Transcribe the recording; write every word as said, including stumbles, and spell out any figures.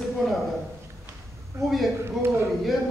Ponavlja. Uvijek govori jedno.